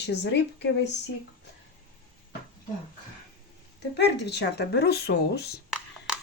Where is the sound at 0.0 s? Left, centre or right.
Left.